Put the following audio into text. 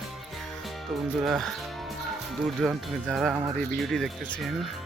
তো বন্ধুরা, দূর দূরান্ত থেকে যারা আমার এই ভিডিওটি দেখতেছেন,